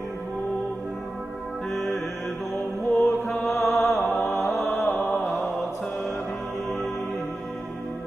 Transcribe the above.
De domo carceri.